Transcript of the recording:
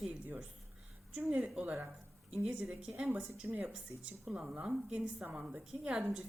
Fiil diyoruz. Cümle olarak İngilizce'deki en basit cümle yapısı için kullanılan geniş zamandaki yardımcı.